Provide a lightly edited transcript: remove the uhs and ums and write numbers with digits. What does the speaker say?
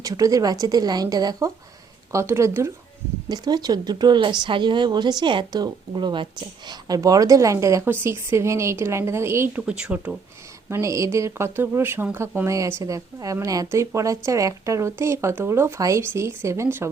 ছোটোদের বাচ্চাদের লাইনটা দেখো কতটা দূর, দেখতে পাচ্ছ? দুটো সারিভাবে বসেছে এতগুলো বাচ্চা। আর বড়দের লাইনটা দেখো, 6, 7, 8-এর লাইনটা দেখো এইটুকু ছোট, মানে এদের কতগুলো সংখ্যা কমে গেছে দেখো। মানে এতই পড়ার চাপ, একটা রোতে কতগুলো 5, 6, 7 সব।